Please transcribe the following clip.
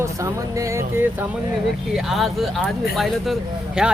सामान्य ते सामान्य व्यक्ती आज मी पाहिलं तर ह्या.